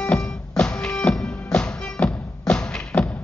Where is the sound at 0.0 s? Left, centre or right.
Centre.